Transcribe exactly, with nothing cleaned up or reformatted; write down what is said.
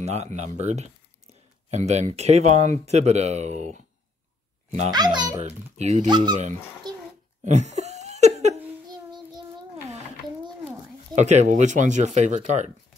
Not numbered. And then Kayvon Thibodeaux, not I numbered. Win. You do win. Give me, give me, give me more. Give me more. Give Okay, well, which one's your favorite card?